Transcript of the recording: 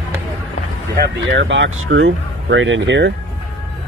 You have the airbox screw right in here.